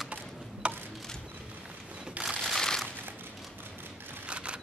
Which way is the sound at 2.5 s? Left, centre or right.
Centre.